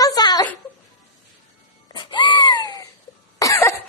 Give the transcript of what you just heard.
さん。